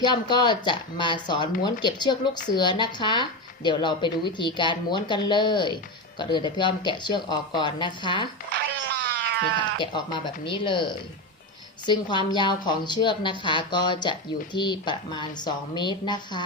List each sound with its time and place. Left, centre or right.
0.0 s speech: centre
9.4 s speech: centre